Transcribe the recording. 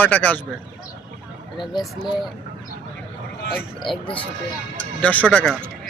কয় টাকা আসবে? এটা বেচলে 100-150 টাকা। 150 টাকা।